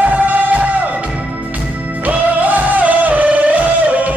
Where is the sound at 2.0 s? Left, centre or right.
Right.